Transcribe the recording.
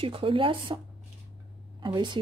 Sucre glace. On va essayer.